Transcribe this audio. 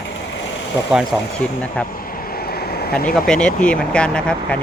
อุปกรณ์ 2 ชิ้นนะครับ คันนี้ก็เป็น SP เหมือนกันนะครับคัน